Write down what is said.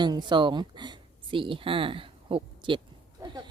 1 2 4 5 6 7.